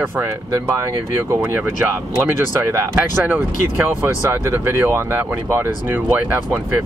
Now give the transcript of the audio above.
Different than buying a vehicle when you have a job. Let me just tell you that. Actually, I know Keith Kalfas did a video on that when he bought his new white F-150.